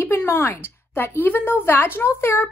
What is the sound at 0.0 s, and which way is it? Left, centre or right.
Speech, left.